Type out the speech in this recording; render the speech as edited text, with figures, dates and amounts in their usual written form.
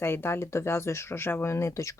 І далі дов'язуєш рожевою ниточкою.